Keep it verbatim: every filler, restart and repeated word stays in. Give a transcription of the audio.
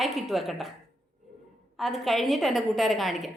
ഇട്ട് വെക്കട്ടെ. അത് കഴിഞ്ഞിട്ട് എന്റെ കൂട്ടുകാരെ കാണിക്കാം.